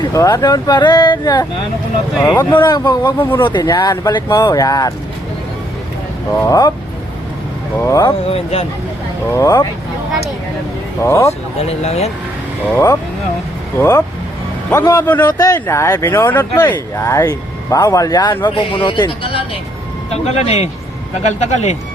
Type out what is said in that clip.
Oh, doon pa rin. Naano ko na to eh. Oh, wag mo bunutin yan. Balik mo. Yan. Hop. Hop. Ano gawin dyan? Hop. Hop. Dali lang yan. Hop. Ano, oh. Hop. Wag mo bunutin. Ay, binunot mo eh. Ay, bawal yan. Wag mo bunutin. Tagalan eh. Tagal-tagal eh.